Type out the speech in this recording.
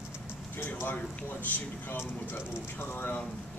Kenny, a lot of your points seem to come with that little turnaround.